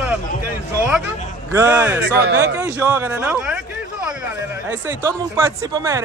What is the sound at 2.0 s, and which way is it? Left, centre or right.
Speech, right.